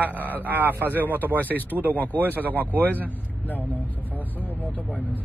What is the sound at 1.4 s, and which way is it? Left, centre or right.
Speech, left.